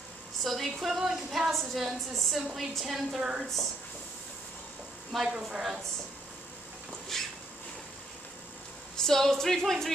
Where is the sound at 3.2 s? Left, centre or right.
Centre.